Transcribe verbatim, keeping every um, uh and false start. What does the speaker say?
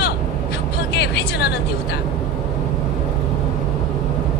급하게 회전하는 데우다.